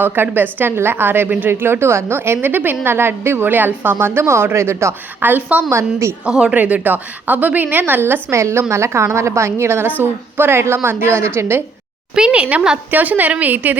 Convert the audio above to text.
Chavakkad bus സ്റ്റാൻഡിലെ Arabian ട്രീറ്റിലോട്ട് വന്നു. എന്നിട്ട് പിന്നെ നല്ല അടിപൊളി അൽഫാം മന്തും ഓർഡർ ചെയ്തു കേട്ടോ. അൽഫാം മന്തി ഓർഡർ ചെയ്തു കേട്ടോ. അപ്പോൾ പിന്നെ നല്ല സ്മെല്ലും നല്ല കാണാൻ നല്ല ഭംഗിയുള്ള നല്ല സൂപ്പറായിട്ടുള്ള മന്തി വന്നിട്ടുണ്ട്. പിന്നെ നമ്മൾ അത്യാവശ്യം നേരം വെയിറ്റ് ചെയ്ത്.